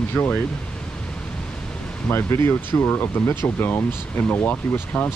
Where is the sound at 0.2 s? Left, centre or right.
Left.